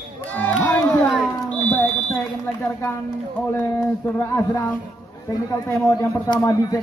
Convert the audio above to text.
Manjang back attack yang dilancarkan oleh Saudara Asram. Technical timeout yang pertama di set.